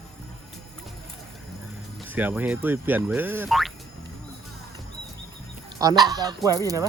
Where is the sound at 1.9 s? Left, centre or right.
Centre.